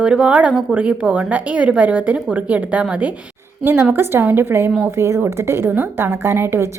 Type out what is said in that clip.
ഒരുപാട് അങ്ങ് കുറുകി പോകണ്ട, ഈ ഒരു പരുവത്തിന് കുറുക്കിയെടുത്താൽ മതി. ഇനി നമുക്ക് സ്റ്റൗവിന്റെ ഫ്ലെയിം ഓഫ് ചെയ്ത് കൊടുത്തിട്ട് ഇതൊന്ന് തണുക്കാനായിട്ട് വെച്ച്.